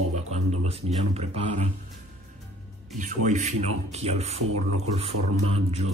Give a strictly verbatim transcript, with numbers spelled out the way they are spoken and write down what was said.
Quando Massimiliano prepara i suoi finocchi al forno col formaggio.